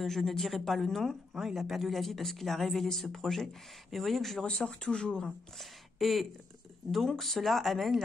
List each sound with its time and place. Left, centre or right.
0.0 s speech: centre
4.5 s speech: centre
5.2 s speech: centre